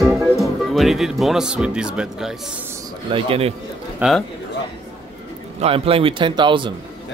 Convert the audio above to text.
We needed bonus with this bet, guys. Like any, huh? No, I'm playing with 10,000.